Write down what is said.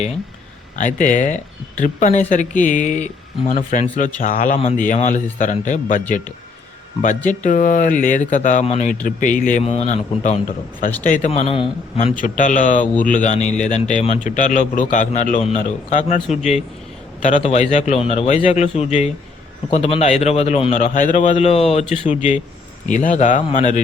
అయితే ట్రిప్ అనేసరికి మన ఫ్రెండ్స్లో చాలామంది ఏం ఆలోచిస్తారంటే బడ్జెట్ బడ్జెట్ లేదు కదా, మనం ఈ ట్రిప్ వేయలేము అని అనుకుంటూ ఉంటారు. ఫస్ట్ అయితే మనం మన చుట్టాల ఊర్లు కానీ, లేదంటే మన చుట్టాల్లో ఇప్పుడు కాకినాడలో ఉన్నారు, కాకినాడ షూట్ చేయి. తర్వాత వైజాగ్లో ఉన్నారు, వైజాగ్లో షూట్ చేయి. కొంతమంది హైదరాబాద్లో ఉన్నారు, హైదరాబాద్లో వచ్చి షూట్ చేయి. ఇలాగా మన.